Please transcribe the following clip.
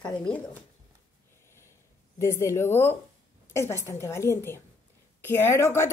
De miedo. Desde luego, es bastante valiente. Quiero que